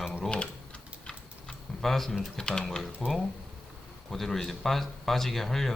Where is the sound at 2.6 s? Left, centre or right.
Centre.